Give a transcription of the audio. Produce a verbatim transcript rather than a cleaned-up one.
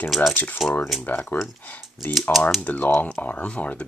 Can ratchet forward and backward. The arm, the long arm, or the